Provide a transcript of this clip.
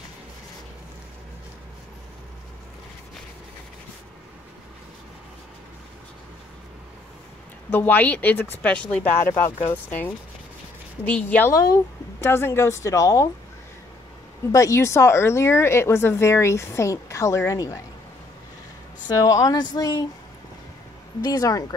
The white is especially bad about ghosting. The yellow doesn't ghost at all, but you saw earlier it was a very faint color anyway. So honestly, these aren't great.